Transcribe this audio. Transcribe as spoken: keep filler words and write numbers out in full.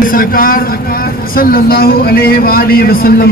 सरकार सल्लल्लाहु अलैहि वसल्लम।